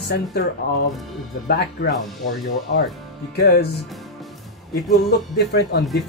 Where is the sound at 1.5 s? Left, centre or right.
Left.